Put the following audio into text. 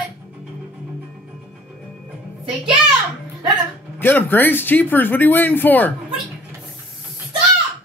Say get him! No, no. Get him, Grace. Jeepers, what are you waiting for? What are you... Stop!